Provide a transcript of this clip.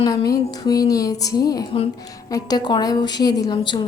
আমি ধুয়ে নিয়েছি। এখন একটা কড়াই বসিয়ে দিলাম।